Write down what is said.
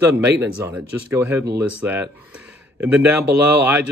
done maintenance on it. Just go ahead and list that. And then down below, I